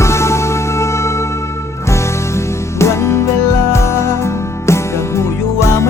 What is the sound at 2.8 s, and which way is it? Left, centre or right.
Music, left.